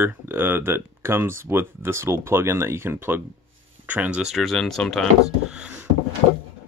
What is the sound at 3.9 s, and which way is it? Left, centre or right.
Speech, centre.